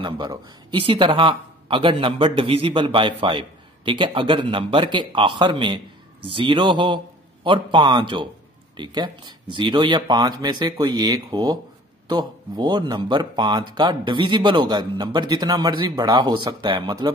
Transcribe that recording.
Number हो। इसी तरह अगर number divisible by 5, ठीक है, अगर नंबर के आखिर में 0 हो और 5 हो, ठीक है, 0 या 5 में से कोई एक हो तो वो नंबर 5 का डिविजिबल होगा। नंबर जितना मर्जी बड़ा हो सकता है, मतलब।